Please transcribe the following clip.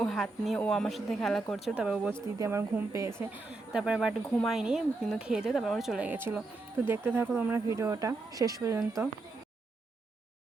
হাত নিয়ে ও আমার সাথে খেলা করছে। তারপর ও বলছে দিদি আমার ঘুম পেয়েছে। তারপরে বাট ঘুমায়নি, কিন্তু খেয়ে দিয়ে তারপর ও চলে গেছিলো। তো দেখতে থাকো তোমরা ভিডিওটা শেষ পর্যন্ত।